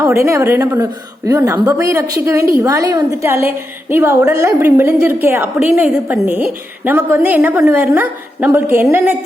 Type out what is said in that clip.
உடனே அவர் என்ன பண்ணுவார், ஐயோ நம்ம போய் ரட்சிக்க வேண்டி இவாளே வந்துட்டாளே, நீ வா உடல்லாம் இப்படி மெலிஞ்சிருக்கே அப்படின்னு இது பண்ணி நமக்கு வந்து என்ன பண்ணுவாருன்னா, நம்மளுக்கு என்னென்ன